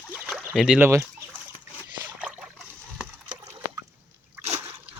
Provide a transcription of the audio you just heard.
Medila, boy.